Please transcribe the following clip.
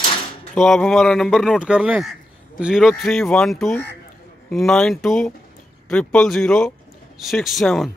तो आप हमारा नंबर नोट कर लें, 03129200067।